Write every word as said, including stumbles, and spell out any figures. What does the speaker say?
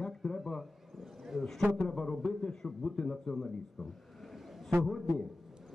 Як треба, що треба робити, щоб бути націоналістом? Сьогодні.